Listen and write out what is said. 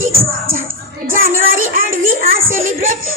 6 January and we are celebrate.